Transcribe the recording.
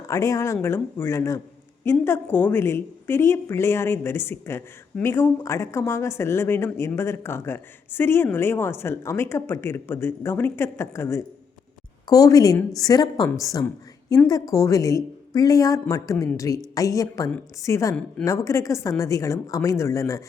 அடையாளங்களும் உள்ளன. இந்த கோவிலில் பெரிய பிள்ளையாரை தரிசிக்க மிகவும் அடக்கமாக செல்ல வேண்டும் என்பதற்காக சிறிய நுழைவாசல் அமைக்கப்பட்டிருப்பது கவனிக்கத்தக்கது. கோவிலின் சிறப்பம்சம்: இந்த கோவிலில் பிள்ளையார் மட்டுமின்றி ஐயப்பன், சிவன், நவகிரக சன்னதிகளும் அமைந்துள்ளன.